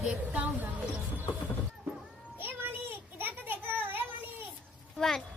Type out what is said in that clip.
देखता हूँ जाने का। ए मालिक, इधर तो देखो, ए मालिक। 1।